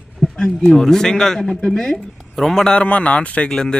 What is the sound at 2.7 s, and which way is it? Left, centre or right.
A man's voice, left.